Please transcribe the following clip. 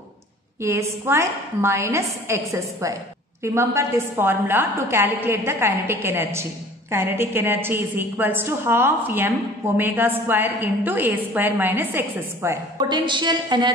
A square minus x square. Remember this formula to calculate the kinetic energy. Kinetic energy is equals to half m omega square into a square minus x square. Potential energy.